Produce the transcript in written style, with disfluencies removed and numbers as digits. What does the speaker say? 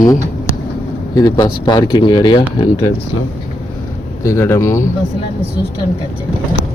ఇది bus parking area, ఎంట్రన్స్లో దిగడము. బస్సులన్నీ చూడటానికి వచ్చాయి.